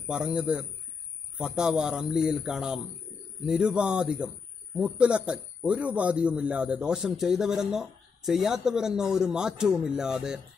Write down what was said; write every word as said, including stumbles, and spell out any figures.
പറഞ്ഞത് ഫതാവ റംലിയിൽ കാണാം. നിരുപാധികം, മുത്തലക്കൻ, ഒരു ഉപാധിയുമില്ലാതെ, ദോഷം ചെയ്തവരെന്നോ ചെയ്യാത്തവരെന്നോ ഒരു മാറ്റവുമില്ലാതെ.